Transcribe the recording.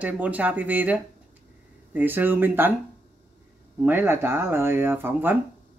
Trên Bolsa TV đó thì sư Minh Tánh mới là trả lời phỏng vấn.